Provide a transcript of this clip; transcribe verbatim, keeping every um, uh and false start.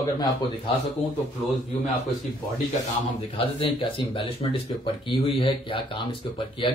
अगर मैं आपको दिखा सकूं तो क्लोज व्यू में आपको इसकी बॉडी का काम हम दिखा देते हैं, कैसी एम्बेलिशमेंट इसके ऊपर की हुई है, क्या काम इसके ऊपर किया।